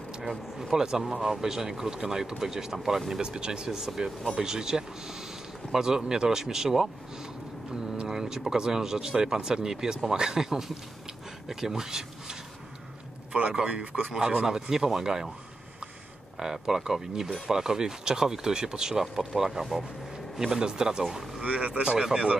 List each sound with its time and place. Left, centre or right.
0.6 s speech: centre
3.2 s speech: right
8.0 s speech: centre
13.5 s speech: right
14.4 s speech: centre
16.3 s speech: centre
21.4 s speech: right